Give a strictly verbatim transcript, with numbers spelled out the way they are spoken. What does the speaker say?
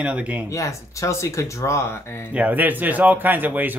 Of the game. Yes, Chelsea could draw, and Yeah, there's there's all kinds of ways.